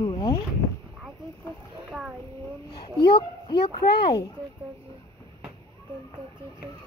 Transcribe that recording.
Eh? You cry.